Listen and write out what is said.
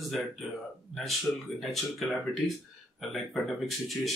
That natural calamities like pandemic situation.